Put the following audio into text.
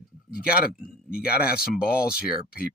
You gotta have some balls here, people.